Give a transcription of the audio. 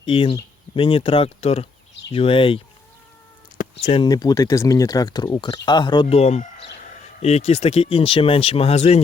Ін, Міні-трактор UA. Це не путайте з Міні-трактор Укр, Агродом і якісь такі інші менші магазини.